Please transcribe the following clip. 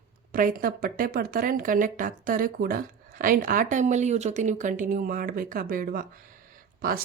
ಪ್ರಯತ್ನ ಪಟ್ಟೇ ಪಡ್ತಾರೆ and connect ಆಗ್ತಾರೆ ಕೂಡ. ಆ್ಯಂಡ್ ಆ ಟೈಮಲ್ಲಿ ಇವ್ರ ಜೊತೆ ನೀವು ಕಂಟಿನ್ಯೂ ಮಾಡಬೇಕಾ ಬೇಡವಾ? ಪಾಸ್ಟ್.